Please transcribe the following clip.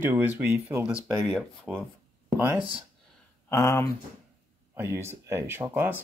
Do is we fill this baby up full of ice. I use a shot glass.